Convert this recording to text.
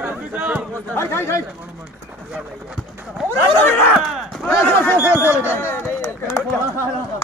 Right.